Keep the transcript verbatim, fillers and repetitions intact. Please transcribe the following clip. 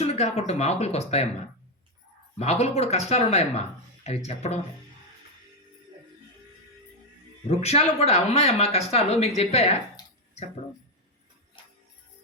కాకుండా మాకులకు వస్తాయమ్మా. మాకులకు కూడా కష్టాలు ఉన్నాయమ్మా, అవి చెప్పడం లే. వృక్షాలు కూడా ఉన్నాయమ్మా కష్టాలు, మీకు చెప్పాయా? చెప్పడం.